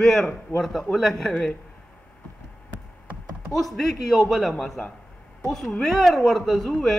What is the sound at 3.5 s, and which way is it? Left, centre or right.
A woman's voice, centre.